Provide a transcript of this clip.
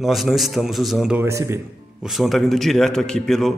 Nós não estamos usando o USB. O som está vindo direto aqui pelo